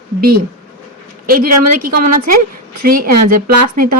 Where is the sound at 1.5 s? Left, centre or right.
Right.